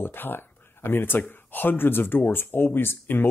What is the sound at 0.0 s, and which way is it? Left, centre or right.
Speech, left.